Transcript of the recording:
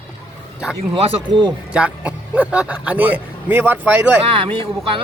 จัก ยิงหัวสกรู จัก อันนี้มีวัดไฟด้วย มีอุปกรณ์